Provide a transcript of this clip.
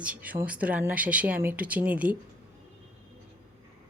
সমস্ত রান্না শেষে আমি একটু চিনি দিই।